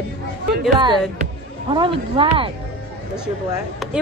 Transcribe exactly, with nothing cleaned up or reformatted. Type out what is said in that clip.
It's good. Why do I look black? Because you're black.